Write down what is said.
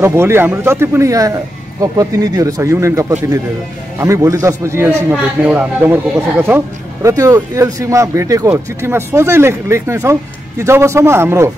र भोलि हाम्रो जति पनि यहाँको प्रतिनिधिहरू छ, युनियनका प्रतिनिधिहरू, हामी भोलि 10 बजी एलसीमा भेट्ने एउटा हामी जमर्को कसेका छौँ र त्यो एलसीमा भेटेको चिठीमा सोझै लेख्नेछौँ कि जबसम्म हाम्रो।